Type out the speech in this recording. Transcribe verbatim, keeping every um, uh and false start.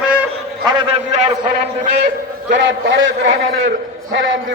খালেদা জিয়ার সালাম দিবে, যারা তারেক রহমানের সালাম দিবে।